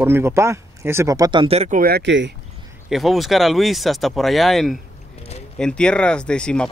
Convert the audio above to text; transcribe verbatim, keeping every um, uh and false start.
Por mi papá, ese papá tan terco, vea que, que fue a buscar a Luis hasta por allá en, en tierras de Zimapán.